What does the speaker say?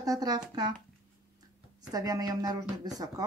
Ta trawka, stawiamy ją na różnych wysokościach.